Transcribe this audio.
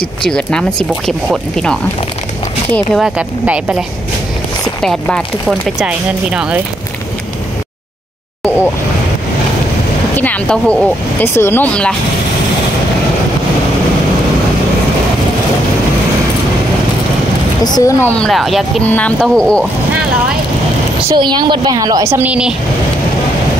จืดๆนะ มันสิบ่เข้มข้นพี่น้อง โอเค แพรวาก็ได้ไปเลย 18 บาททุกคน ไปจ่ายเงินพี่น้องเอ้ย โอ้ กินน้ำเต้าหู้ แต่ซื้อนมล่ะ ไปซื้อนมแล้ว อยากกินน้ำเต้าหู้ 500 ซื้ออิหยังเบิดไป 500 ส่ำนี้นี่